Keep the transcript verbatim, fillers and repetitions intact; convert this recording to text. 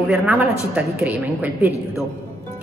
Governava la città di Crema in quel periodo.